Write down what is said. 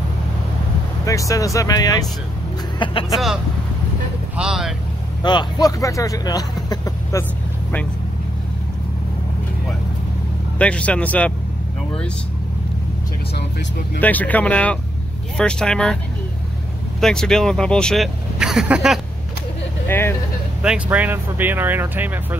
Thanks for setting this up, Matty Ice. What's up? Hi. Welcome back to our channel. No, that's thanks. What? Thanks for setting this up. No worries. Check us out on Facebook. No Thanks for coming out. First timer. Thanks for dealing with my bullshit. And thanks, Brandon, for being our entertainment for